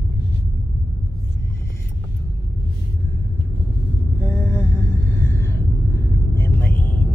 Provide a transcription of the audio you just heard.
Ay, mainit.